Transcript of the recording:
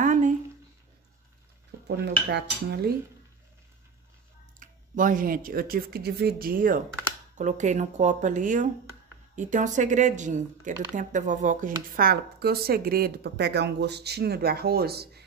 Né? Deixa eu pôr no meu pratinho ali. Bom, gente, eu tive que dividir, ó. Coloquei no copo ali, ó. E tem um segredinho, que é do tempo da vovó que a gente fala, porque o segredo pra pegar um gostinho do arroz.